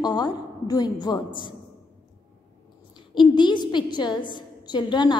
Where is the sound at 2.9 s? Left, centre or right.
Centre.